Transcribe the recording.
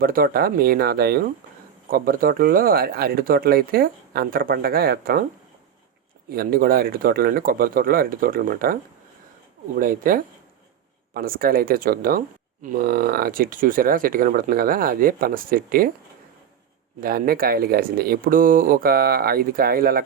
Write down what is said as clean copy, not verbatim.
కొబ్బరి తోట మెయిన్ ఆదాయం. కొబ్బరి తోటల్లో అరటి తోటలు అయితే అంతర పంటగా వేస్తాం. ఇవన్నీ కూడా అరటి తోటలు అండి. కొబ్బరి తోటలు, అరటి తోటలు అన్నమాట. ఇప్పుడైతే పనసకాయలు అయితే చూద్దాం. ఆ చెట్టు చూసారా, చెట్టు కనపడుతుంది కదా, అదే పనస చెట్టు. దాన్నే కాయలు కాసింది. ఎప్పుడు ఒక 5 కాయలు అలా.